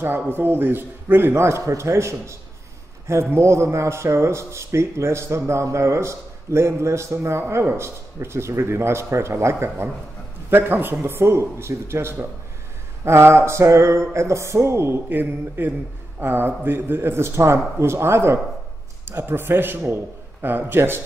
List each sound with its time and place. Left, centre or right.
0.3 s speech: right
15.0 s speech: right